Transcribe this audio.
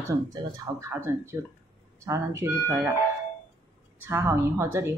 准，这个槽卡准就插上去就可以了。插好以后，这里。